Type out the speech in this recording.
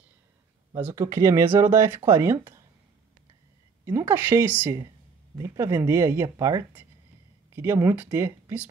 Mas o que eu queria mesmo era o da F40. E nunca achei esse, nem para vender aí a parte. Queria muito ter, principalmente.